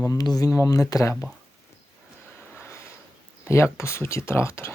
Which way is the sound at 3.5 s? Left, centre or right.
Left.